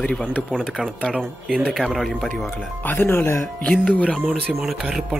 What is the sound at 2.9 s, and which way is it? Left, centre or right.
Speech, left.